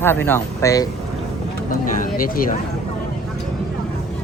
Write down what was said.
พาพี่น้องไป เบิ่งหน้าเวทีก่อนครับ